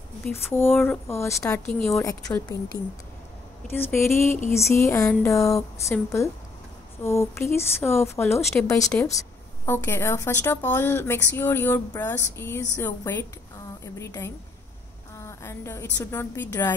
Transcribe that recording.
before starting your actual painting. It is very easy and simple, so please follow step by steps. Okay, first of all, make sure your brush is wet every time and it should not be dry.